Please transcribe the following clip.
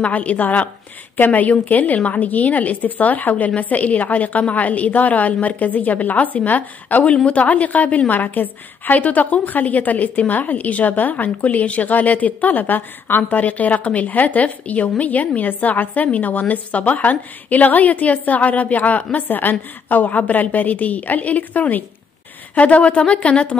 مع الإدارة. كما يمكن للمعنيين الاستفسار حول المسائل العالقة مع الإدارة المركزية بالعاصمة أو المتعلقة بالمراكز، حيث تقوم خلية الاستماع الإجابة عن كل انشغالات الطلبة عن طريق رقم الهاتف يوميا من الساعة 8:30 صباحا إلى غاية الساعة 4 مساء أو عبر البريد الإلكتروني. هذا وتمكنت.